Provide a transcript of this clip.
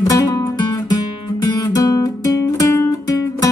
(no speech)